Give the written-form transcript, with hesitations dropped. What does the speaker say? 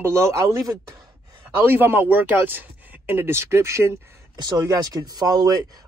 Below. I'll leave all my workouts in the description so you guys can follow it.